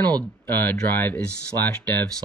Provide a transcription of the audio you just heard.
Drive is slash dev